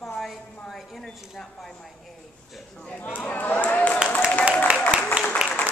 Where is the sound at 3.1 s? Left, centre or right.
Left.